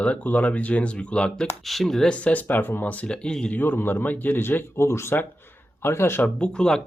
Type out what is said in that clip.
Da kullanabileceğiniz bir kulaklık. Şimdi de ses performansıyla ilgili yorumlarıma gelecek olursak. Arkadaşlar, bu kulaklık